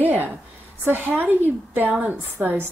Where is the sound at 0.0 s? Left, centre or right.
Right.